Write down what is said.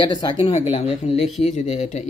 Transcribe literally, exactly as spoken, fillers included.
এটা সাকিন হয়ে গেলে আমরা এখানে লিখি, যদি এটা।